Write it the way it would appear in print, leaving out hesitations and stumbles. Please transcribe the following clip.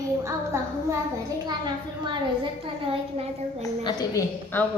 Allahumma barik lana fima razaqtana wa qina adzabannar. Adik piye?